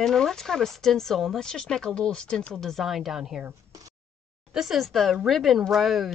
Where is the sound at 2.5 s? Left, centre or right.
Centre.